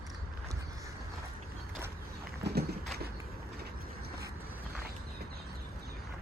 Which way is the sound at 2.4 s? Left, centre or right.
Right.